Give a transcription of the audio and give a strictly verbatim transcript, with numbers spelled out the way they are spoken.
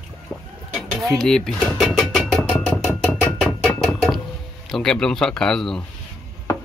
O Felipe. Estão quebrando sua casa, dona.